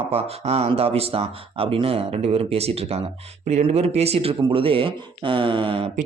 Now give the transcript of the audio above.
அப்பா அந்த ஆஃபீஸ் தான் அப்படின்னு ரெண்டு பேரும் பேசிகிட்டு இருக்காங்க. இப்படி ரெண்டு பேரும் பேசிகிட்டு இருக்கும் பொழுதே.